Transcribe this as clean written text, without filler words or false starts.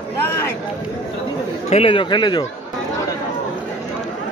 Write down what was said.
खेले जो, खेले जो।